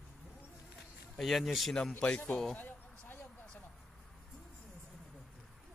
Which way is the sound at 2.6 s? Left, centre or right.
Left.